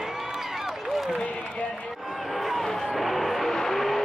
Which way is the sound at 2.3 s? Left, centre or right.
Centre.